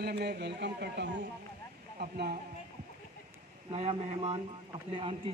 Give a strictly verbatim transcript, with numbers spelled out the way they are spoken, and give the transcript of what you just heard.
मैं welcome करता हूँ अपना नया मेहमान, अपने आंटी।